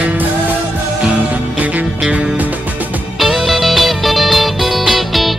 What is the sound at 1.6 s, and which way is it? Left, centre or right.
Music, right.